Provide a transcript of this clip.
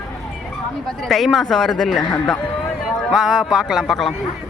தை மாதம் வருது இல்லை, அதுதான். வா வா, பார்க்கலாம் பார்க்கலாம்.